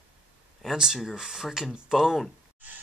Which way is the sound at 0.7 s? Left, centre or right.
Centre.